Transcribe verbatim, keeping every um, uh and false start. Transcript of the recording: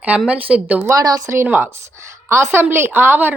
MLC Duvvada Srinivas. Assembly ఆవరణ.